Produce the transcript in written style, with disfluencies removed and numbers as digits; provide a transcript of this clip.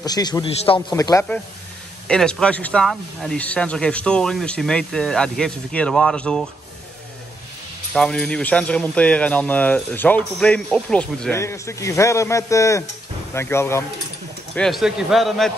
Precies hoe de stand van de kleppen in het spruitje staan. En die sensor geeft storing, dus die meet, die geeft de verkeerde waardes door. Gaan we nu een nieuwe sensor monteren en dan zou het probleem opgelost moeten zijn. Weer een stukje verder met... Dankjewel Bram. Weer een stukje verder met